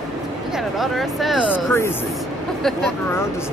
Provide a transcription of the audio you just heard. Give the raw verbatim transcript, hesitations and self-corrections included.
We got it all to ourselves. This is crazy. Walk around just.